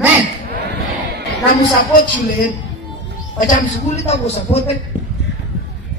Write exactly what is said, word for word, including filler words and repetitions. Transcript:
Amen. Na msupport shule yenu. Wacha msukulit ak kosupport.